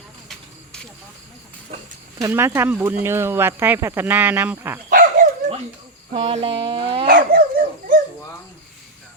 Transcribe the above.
เพิ่นมาทำบุญอยู่วัดไทยพัฒนานำค่ะ พอแล้ว